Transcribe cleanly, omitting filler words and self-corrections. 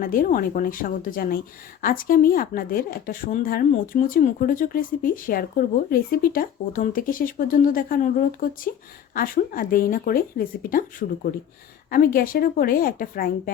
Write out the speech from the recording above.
আপনাদের অনেক অনেক স্বাগত জানাই। আজকে আমি আপনাদের একটা সন্ধ্যার মুচমুচে মুখরোচক রেসিপি শেয়ার করব। রেসিপিটা প্রথম থেকে শেষ পর্যন্ত দেখার অনুরোধ করছি। আসুন আর দেরি না করে রেসিপিটা শুরু করি। আমি গ্যাসের ওপরে একটা ফ্রাইং প্যান